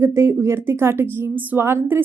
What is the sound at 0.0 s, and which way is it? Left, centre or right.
A woman's voice, right.